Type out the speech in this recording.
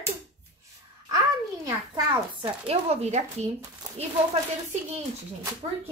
A minha calça, eu vou vir aqui e vou fazer o seguinte, gente, porque